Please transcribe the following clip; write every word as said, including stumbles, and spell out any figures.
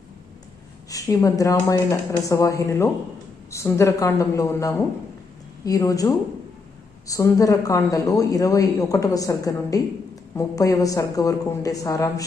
శ్రీమద్ రామాయణ రసవాహినిలో సుందరకాండంలో ఉన్నాము. ఈరోజు సుందరకాండలో ఇరవై ఒకటవ సర్గ నుండి ముప్పైవ సర్గ వరకు ఉండే సారాంశ.